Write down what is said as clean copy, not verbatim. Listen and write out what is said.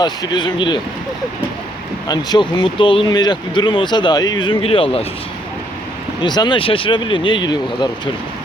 Şükür yüzüm gülüyor. Hani çok mutlu olunmayacak bir durum olsa dahi yüzüm gülüyor Allah'a şükür. İnsanlar şaşırabiliyor. Niye gülüyor bu kadar bu çocuk?